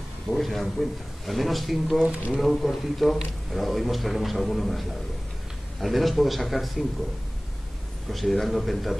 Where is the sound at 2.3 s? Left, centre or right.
Centre.